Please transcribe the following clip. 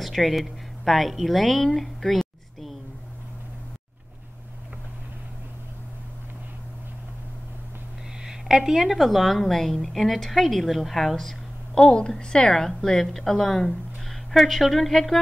Illustrated by Elaine Greenstein. At the end of a long lane, in a tidy little house, old Sarah lived alone. Her children had grown